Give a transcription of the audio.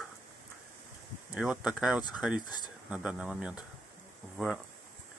И вот такая вот сахаристость на данный момент в